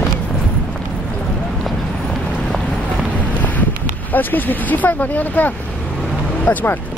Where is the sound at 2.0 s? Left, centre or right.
Centre.